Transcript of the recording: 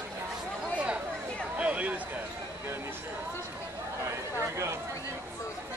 Oh, look at this guy. He got a new shirt. All right, here we go.